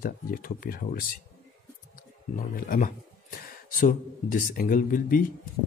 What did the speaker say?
ꯌꯦꯛꯊꯣꯛꯄꯤꯔꯍꯧꯔꯁꯤ normal ꯑꯃ. So this angle will be.